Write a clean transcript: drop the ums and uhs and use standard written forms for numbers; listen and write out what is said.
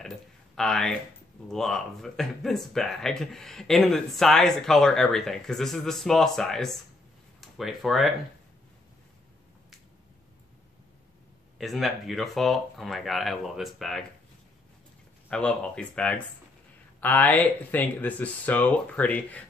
I love this bag. And in the size, color, everything, because this is the small size. Wait for it. Isn't that beautiful? Oh my God, I love this bag. I love all these bags. I think this is so pretty.